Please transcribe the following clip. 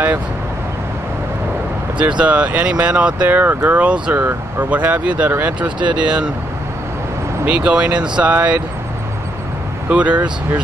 If there's any men out there or girls or what have you that are interested in me going inside Hooters, here's